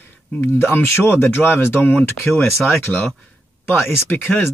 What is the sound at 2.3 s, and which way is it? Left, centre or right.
Speech, centre.